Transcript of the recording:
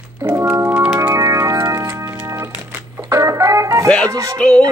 There's a story.